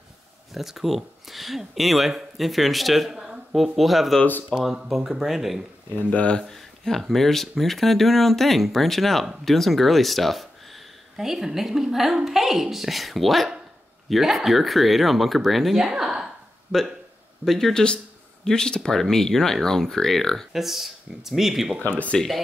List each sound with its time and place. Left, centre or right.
0.6 s speech: centre
3.1 s a sound: centre
3.7 s speech: centre
4.5 s speech: centre
5.2 s speech: centre
6.0 s speech: left
6.4 s speech: centre
11.1 s a woman's voice: centre
15.8 s a sound: centre
16.7 s speech: centre
20.5 s a woman's voice: centre
21.7 s speech: left